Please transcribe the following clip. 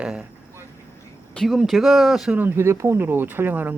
지금 제가 쓰는 휴대폰으로 촬영하는.